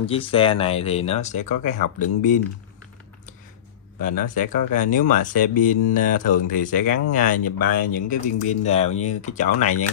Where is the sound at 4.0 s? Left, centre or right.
Left.